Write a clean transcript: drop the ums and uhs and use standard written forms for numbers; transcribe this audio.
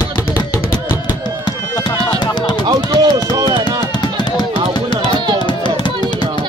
Ha o tlo shwa wena. Ha hona la.